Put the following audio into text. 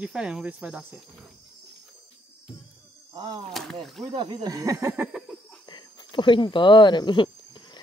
Diferente, vamos ver se vai dar certo. Ah, mergulho da vida dele. Foi embora.